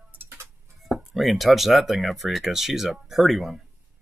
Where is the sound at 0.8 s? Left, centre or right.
Centre.